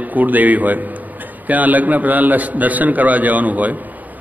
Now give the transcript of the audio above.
કુળદેવી હોય, ત્યાં લગ્ન પહેલાં દર્શન કરવા જવાનું હોય.